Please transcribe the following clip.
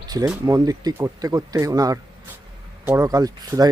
ছিলেন। মন্দিরটি করতে করতে ওনার পরকাল সুধাই।